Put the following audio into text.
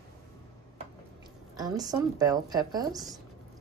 And some bell peppers.